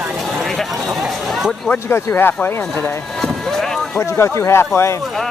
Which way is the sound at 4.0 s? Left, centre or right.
Left.